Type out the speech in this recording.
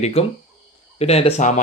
ഇരിക്കും. പിന്നെ അതിന്റെ.